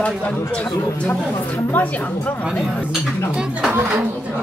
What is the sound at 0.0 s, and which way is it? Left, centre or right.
A woman's voice, centre.